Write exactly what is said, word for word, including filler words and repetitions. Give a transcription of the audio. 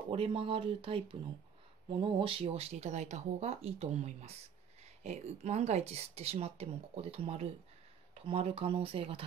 折れ曲がるタイプのものを使用していただいた方がいいと思います。え万が一吸ってしまってもここで止まる、止まる可能性が